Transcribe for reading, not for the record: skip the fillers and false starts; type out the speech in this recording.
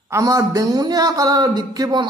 আমাৰ বেঙুনীয়া কালাৰৰ বিক্ষেপণ।